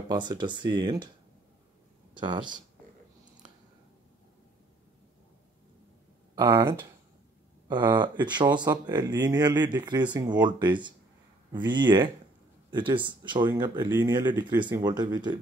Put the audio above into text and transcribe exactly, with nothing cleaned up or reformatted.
Capacitor C end charge, and uh, it shows up a linearly decreasing voltage V A. It is showing up a linearly decreasing voltage.